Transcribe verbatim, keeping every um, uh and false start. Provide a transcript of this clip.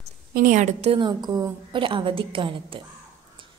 ഇനി അടുത്ത് നോക്കൂ, ഒരു അവധിക്കാലത്ത്.